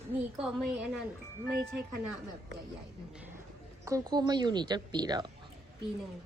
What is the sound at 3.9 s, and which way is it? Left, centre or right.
Speech, centre.